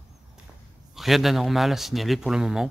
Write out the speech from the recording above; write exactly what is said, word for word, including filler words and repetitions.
Rien d'anormal à signaler pour le moment.